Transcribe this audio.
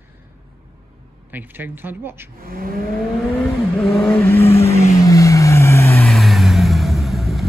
Thank you for taking the time to watch.